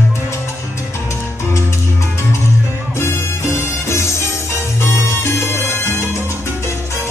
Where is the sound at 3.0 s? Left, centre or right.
Left.